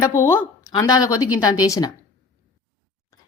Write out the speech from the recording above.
పువ్వు అందాజ కొద్ది గింత అంత వేసిన.